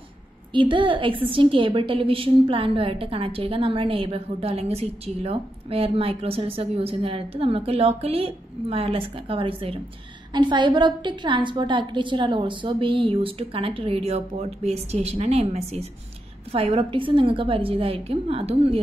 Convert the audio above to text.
ഇത് existing cable television പ്ലാന്റുമായിട്ട് connect ചെയ്യുക. നമ്മുടെ നെയ്ബർഹുഡോ അല്ലെങ്കിൽ സിറ്റിയിലോ വേറെ മൈക്രോസെൽസൊക്കെ യൂസ് ചെയ്യുന്നിടത്ത് നമുക്ക് locally wireless coverage തരും. And fibre optic transport architecture are also being used to connect radio port, base station and MSCs. Fibre optics നിങ്ങൾക്ക് പരിചിതമായിരിക്കും. അതും.